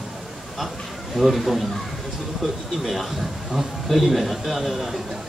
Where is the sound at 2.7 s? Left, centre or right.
Centre.